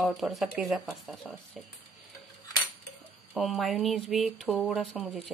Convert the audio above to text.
और थोड़ा सा pizza pasta sauce चाहिए और मायोनीज भी थोड़ा सा मुझे चाहिए।